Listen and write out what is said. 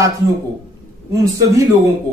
साथियों को, उन सभी लोगों को।